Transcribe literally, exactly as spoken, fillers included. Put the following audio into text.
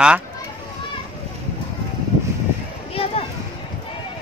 Ha? Iya ba?